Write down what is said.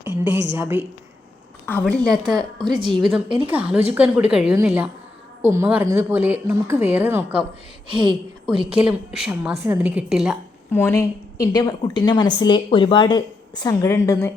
എന്റെ ഹിജാബി. അവളില്ലാത്ത ഒരു ജീവിതം എനിക്ക് ആലോചിക്കാൻ കൂടി കഴിയുന്നില്ല. ഉമ്മ പറഞ്ഞതുപോലെ നമുക്ക് വേറെ നോക്കാം. ഹേയ്, ഒരിക്കലും ഷമ്മാസിന് അതിന് കിട്ടില്ല. മോനെ, എന്റെ കുട്ടീന്റെ മനസ്സിലെ ഒരുപാട് സങ്കടമുണ്ടെന്ന്.